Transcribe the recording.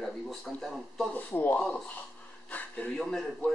Vivos cantaron todos, todos. Pero yo me recuerdo.